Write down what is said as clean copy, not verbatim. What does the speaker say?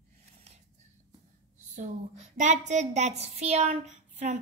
So that's it. That's Fionn from